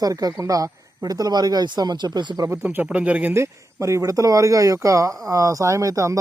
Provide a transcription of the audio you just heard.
కాకుండా విడతల వారీగా ఇస్తామని చెప్పేసి ప్రభుత్వం చెప్పడం జరిగింది. మరి విడతల వారీగా ఈ యొక్క సాయం అయితే.